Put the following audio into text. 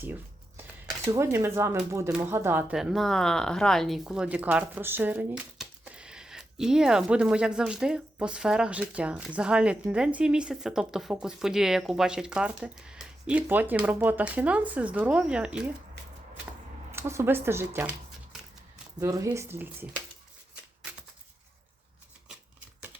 Сьогодні ми з вами будемо гадати на гральній колоді карт розширеній. І будемо, як завжди, по сферах життя. Загальні тенденції місяця, тобто фокус події, яку бачать карти. І потім робота, фінанси, здоров'я і особисте життя. Дорогі стрільці.